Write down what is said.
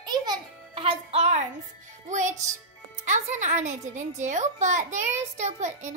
Even has arms, which Elsa and Anna didn't do, but they're still put in.